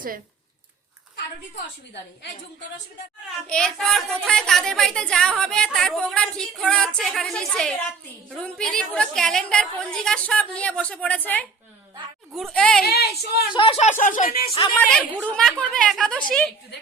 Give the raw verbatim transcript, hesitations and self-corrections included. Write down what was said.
কারোরই তো অসুবিধা নেই। এই ঝুম, তোর অসুবিধা? এরপর কোথায় কাদের বাড়িতে যাওয়া হবে তার প্রোগ্রাম ঠিক করা হচ্ছে এখানে নিচে। রুম্পিনি পুরো ক্যালেন্ডার পঞ্জিকা সব নিয়ে বসে পড়েছে। গুরু, এই শোন শোন শোন শোন, আমাদের গুরুমা করবে একাদশী।